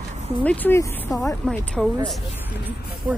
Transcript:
Literally thought my toes were